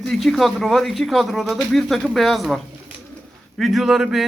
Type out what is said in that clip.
İki kadro var. İki kadroda da bir takım beyaz var. Videoları beğen.